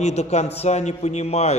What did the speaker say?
Они до конца не понимают.